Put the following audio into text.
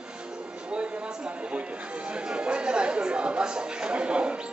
覚えてますかね。覚えてない。覚えてない人は。